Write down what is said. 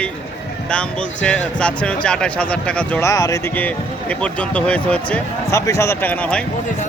দাম বলছে, চাচ্ছেন হচ্ছে 28,000 টাকা জোড়া, আর এদিকে এ পর্যন্ত হয়েছে হচ্ছে 26,000 টাকা না ভাই?